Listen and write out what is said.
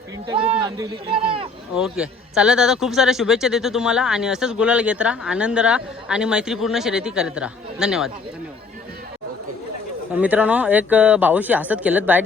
Okay, चालेल दादा, खूप साऱ्या शुभेच्छा देतो तुम्हाला आणि असंच गुलाल घेत राहा, आनंद राहा आणि मैत्रीपूर्ण शर्यती करत राहा. धन्यवाद. मित्रांनो, एक भाऊशी हसत खेळत बाहेर.